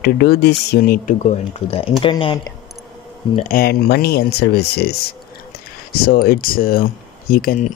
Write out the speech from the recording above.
To do this, you need to go into the internet and money and services. So it's you can